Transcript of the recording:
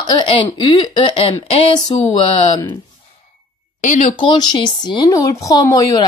ENU, EMS et le colchicine ou le.